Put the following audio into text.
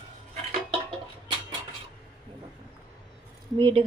मीठ.